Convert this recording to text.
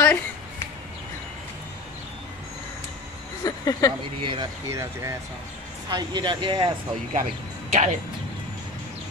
Want me to eat out your asshole? That's how you eat out your asshole. You gotta gut it.